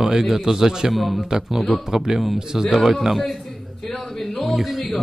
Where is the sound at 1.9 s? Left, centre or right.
Centre.